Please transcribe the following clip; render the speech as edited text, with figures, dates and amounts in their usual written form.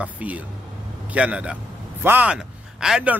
Field, Canada. Van, I don't.